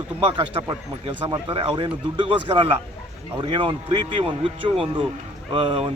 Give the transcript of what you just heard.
ತುಂಬ ಕಷ್ಟಪಟ್ಟು ಕೆಲಸ ಮಾಡ್ತಾರೆ. ಅವರೇನು ದುಡ್ಡಿಗೋಸ್ಕರ ಅಲ್ಲ, ಅವ್ರಿಗೇನೋ ಒಂದು ಪ್ರೀತಿ, ಒಂದು ಹುಚ್ಚು, ಒಂದು.